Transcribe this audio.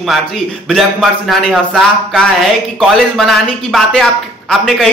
कुमार जी। विजय कुमार सिन्हा ने यह साफ कहा है कि कॉलेज बनाने की बातें आपने कही।